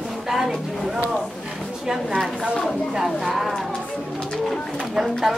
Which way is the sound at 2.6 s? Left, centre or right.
Centre.